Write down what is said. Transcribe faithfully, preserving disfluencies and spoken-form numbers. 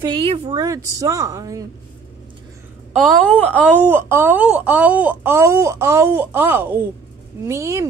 Favorite song. Oh, oh, oh, oh, oh, oh, oh. Me,